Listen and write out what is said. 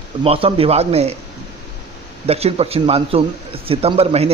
मौसम विभाग ने दक्षिण पश्चिम मानसून सितंबर महीने।